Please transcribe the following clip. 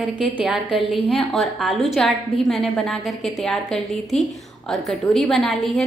करके तैयार कर ली है और आलू चाट भी मैंने बना करके तैयार कर ली थी और कटोरी बना ली है।